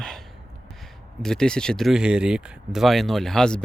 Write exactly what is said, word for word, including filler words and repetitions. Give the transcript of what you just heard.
дві тисячі другий рік, два нуль газ.